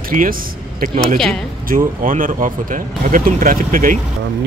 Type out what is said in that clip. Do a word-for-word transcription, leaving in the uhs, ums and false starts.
Three S technology जो on और of होता है। अगर तुम ट्रैफिक पे गई।